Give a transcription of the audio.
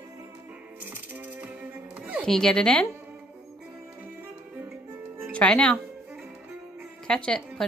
Can you get it in? Try now. Catch it. Put